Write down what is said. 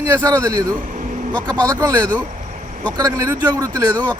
చేశారో తెలియదు. ఒక్క పథకం లేదు, ఒక్కడికి నిరుద్యోగ వృత్తి లేదు.